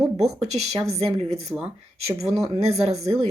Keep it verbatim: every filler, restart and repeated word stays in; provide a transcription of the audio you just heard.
Бог очищав землю від зла, щоб воно не заразило.